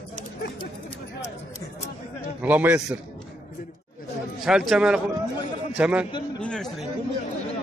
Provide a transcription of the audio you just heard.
اللهم يسر. شحال الثمن أخويا؟ الثمن 22.